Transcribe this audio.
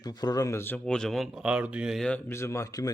Bir program yazacağım. Kocaman Arduino'ya bizi mahkum.